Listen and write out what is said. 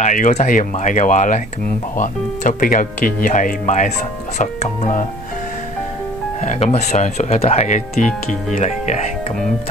但係如果真係要買嘅話咧，咁可能就比較建議係買實金啦。咁啊，上述咧都係一啲建議嚟嘅，咁。